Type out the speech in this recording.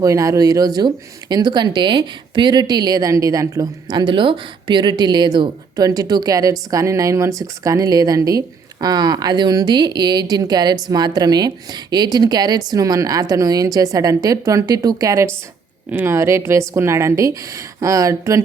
పోయినారు ఈరోజు. ఎందుకంటే ప్యూరిటీ లేదండి దాంట్లో, అందులో ప్యూరిటీ లేదు. 22 క్యారెట్స్ కానీ 916 కానీ లేదండి. అది ఉంది 18 క్యారెట్స్ మాత్రమే. 18 క్యారెట్స్ను అతను ఏం చేశాడంటే 22 క్యారెట్స్ రేట్ వేసుకున్నాడండి. 20.